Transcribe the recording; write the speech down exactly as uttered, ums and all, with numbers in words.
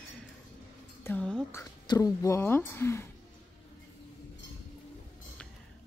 Так, труба.